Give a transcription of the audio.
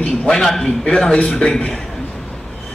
Why not me? Vivekananda used to drink.